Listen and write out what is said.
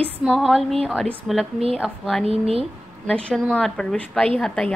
इस माहौल में और इस मुल्क में अफ़गानी ने नशोनुमा और परवरिश पाई। हत्ता।